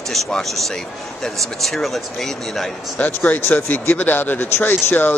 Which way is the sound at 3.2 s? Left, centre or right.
Left.